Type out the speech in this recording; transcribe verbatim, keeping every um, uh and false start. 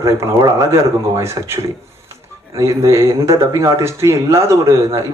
Try பண்ணலாம். அவ்வளோ அழகாக இருக்கும் உங்கள் வாய்ஸ் ஆக்சுவலி. இந்த எந்த டப்பிங் ஆர்டிஸ்ட்டையும் இல்லாத ஒரு.